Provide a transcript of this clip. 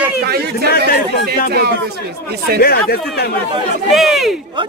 Can you tell us the center of this place? The center. Where there's still time on the Me.